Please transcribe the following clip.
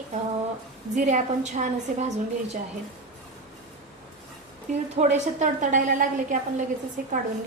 जिरे आपण छान असे भाजून घ्यायचे आहेत. तीळ थोडेसे तडतडायला लागले की आपण लगेचच हे काढून.